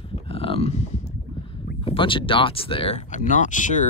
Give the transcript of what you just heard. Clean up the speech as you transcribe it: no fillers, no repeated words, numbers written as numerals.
A bunch of dots there. I'm not sure.